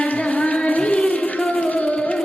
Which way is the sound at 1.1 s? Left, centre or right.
Left.